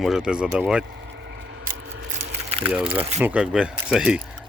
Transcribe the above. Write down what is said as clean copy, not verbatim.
Можете задавати. Я вже, ну, как бы, цей.